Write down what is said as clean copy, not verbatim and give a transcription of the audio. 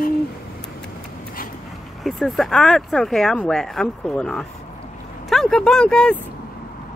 He says, it's okay, I'm wet. I'm cooling off. Tonka Bonkas!